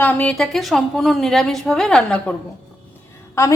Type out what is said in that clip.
আমি এটাকে সম্পূর্ণ নিরামিষভাবে রান্না করব। আমি।